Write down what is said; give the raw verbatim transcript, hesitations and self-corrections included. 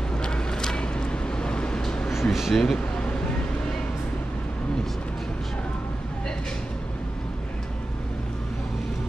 Appreciate it. I need some ketchup.